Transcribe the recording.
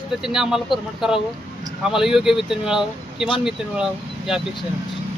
तर त्यांनी आम्हाला परमनंट करावं, आम्हाला योग्य वेतन मिळावं, किमान वेतन मिळावं, या अपेक्षा आहे आमची.